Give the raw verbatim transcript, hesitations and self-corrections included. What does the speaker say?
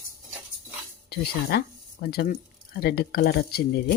చూసారా, కొంచెం red colour వచ్చింది ఇది.